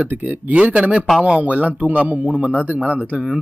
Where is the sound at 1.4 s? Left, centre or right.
Right.